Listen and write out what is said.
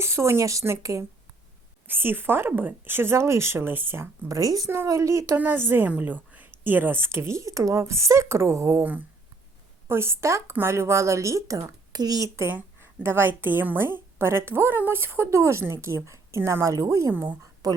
Соняшники. Всі фарби, що залишилися, бризнуло літо на землю і розквітло все кругом. Ось так малювало літо квіти. Давайте і ми перетворимось в художників і намалюємо.